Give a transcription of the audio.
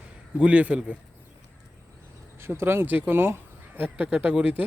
গুলিয়ে ফেলবে। সুতরাং যে কোনো একটা ক্যাটাগরিতে।